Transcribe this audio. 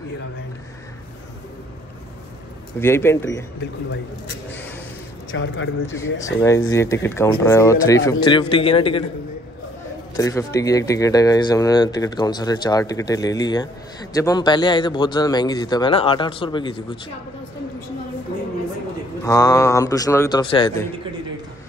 VIP entry है। बिल्कुल भाई, 4 कार्ड मिल चुके हैं। सो गाइस ये टिकट काउंटर है और 350 की है ना टिकट, 350 की एक टिकट है गाइस। हमने टिकट काउंटर से 4 टिकटें ले ली है। जब हम पहले आए थे बहुत ज़्यादा महंगी थी तब, है ना, 800-800 रुपये की थी कुछ। हाँ, हम ट्यूशन वाले की तरफ से आए थे।